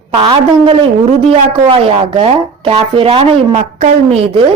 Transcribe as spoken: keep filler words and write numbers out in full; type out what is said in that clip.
பாதங்களை உறுதியாக்குவாயாக. காஃபிரான இம்மக்கள் மீது.